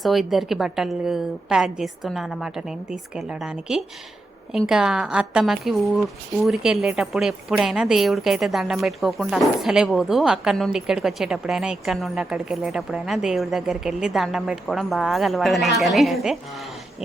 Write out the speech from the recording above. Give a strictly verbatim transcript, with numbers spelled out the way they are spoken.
So ఇద్దరికి బట్టలు pack చేస్తున్నాను అన్నమాట నేను తీసుకెళ్ళడానికి. ఇంకా అత్తమ్మకి ఊ ఊరికి వెళ్ళేటప్పుడు ఎప్పుడైనా దేవుడికి అయితే దండం పెట్టుకోకుండా అస్సలే పోదు. అక్కడ నుండి ఇక్కడికి వచ్చేటప్పుడైనా, ఇక్కడ నుండి అక్కడికి వెళ్ళేటప్పుడైనా దేవుడి దగ్గరికి వెళ్ళి దండం పెట్టుకోవడం బాగా అలవాటు కానీ అయితే.